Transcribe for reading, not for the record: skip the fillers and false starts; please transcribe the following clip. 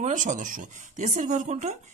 মানে সদস্য। এস এর ঘর কোনটা?